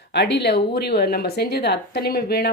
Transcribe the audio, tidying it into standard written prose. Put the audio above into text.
அடியில் ஊறி நம்ம செஞ்சது அத்தனையுமே வீணாக.